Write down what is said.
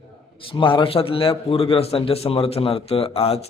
महाराष्ट्रातल्या पूरग्रस्तांच्या समर्थनार्थ आज.